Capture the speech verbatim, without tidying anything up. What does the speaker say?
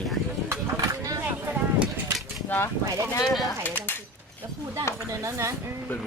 เหรอ ถ่ายได้นะถ่ายได้ทั้งคลิป แล้วพูดได้ประเด็นนั้นนะ